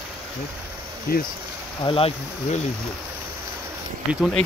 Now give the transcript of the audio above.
Hier ist, I like really here. Wir tun echt.